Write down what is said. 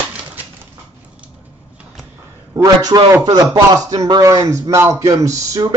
Retro for the Boston Bruins, Malcolm Subban.